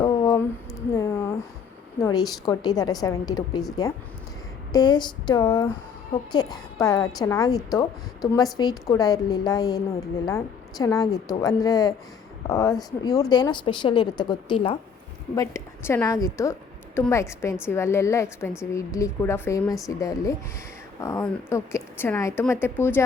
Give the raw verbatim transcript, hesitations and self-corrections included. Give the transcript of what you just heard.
ನೋಡಿ, ಇಷ್ಟು ಕೊಟ್ಟಿದ್ದಾರೆ ಸೆವೆಂಟಿ ರುಪೀಸ್ಗೆ. ಟೇಸ್ಟ್ ಓಕೆ, ಪ ಚೆನ್ನಾಗಿತ್ತು. ತುಂಬ ಸ್ವೀಟ್ ಕೂಡ ಇರಲಿಲ್ಲ, ಏನೂ ಇರಲಿಲ್ಲ, ಚೆನ್ನಾಗಿತ್ತು. ಅಂದರೆ ಇವ್ರದ್ದೇನೋ ಸ್ಪೆಷಲ್ ಇರುತ್ತೆ ಗೊತ್ತಿಲ್ಲ, ಬಟ್ ಚೆನ್ನಾಗಿತ್ತು. ತುಂಬ ಎಕ್ಸ್ಪೆನ್ಸಿವ್, ಅಲ್ಲೆಲ್ಲ ಎಕ್ಸ್ಪೆನ್ಸಿವ್. ಇಡ್ಲಿ ಕೂಡ ಫೇಮಸ್ ಇದೆ ಅಲ್ಲಿ. ಓಕೆ, ಚೆನ್ನಾಗಿತ್ತು. ಮತ್ತು ಪೂಜಾ.